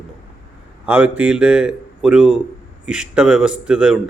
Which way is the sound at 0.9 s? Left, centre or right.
Centre.